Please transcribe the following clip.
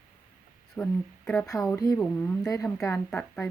ส่วนกระเพราที่บุ๋มได้ทำการตัดไป